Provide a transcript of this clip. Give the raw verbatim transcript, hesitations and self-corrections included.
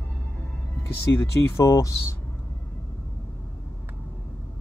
You can see the G-force.